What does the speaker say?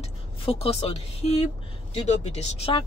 Focus on Him. Do not be distracted.